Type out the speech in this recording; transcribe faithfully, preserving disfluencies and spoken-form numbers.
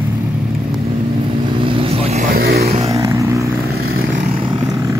It's like